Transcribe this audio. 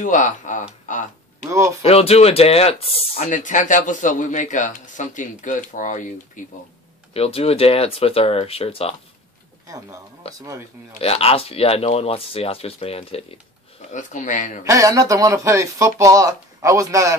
We will. We'll do a dance. On the 10th episode, we make something good for all you people. We'll do a dance with our shirts off. Hell no. I don't want to see Yeah, Oscar, yeah. No one wants to see Oscar's man titties. Let's go man. Hey, I'm not the one to play football. I was not.